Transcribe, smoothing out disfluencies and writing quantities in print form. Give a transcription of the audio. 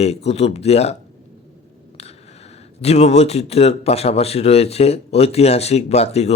কুতুবদিয়া জীববৈচিত্র্যের পাশাপাশি রয়েছে ঐতিহাসিক বাতিঘর।